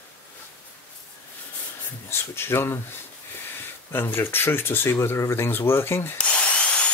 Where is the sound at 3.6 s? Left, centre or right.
Left.